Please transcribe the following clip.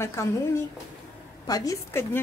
Накануне повестка дня.